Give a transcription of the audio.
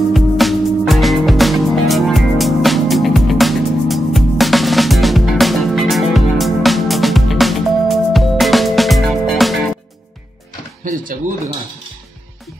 Chagudu ha.